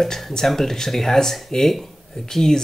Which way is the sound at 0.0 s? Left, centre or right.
Centre.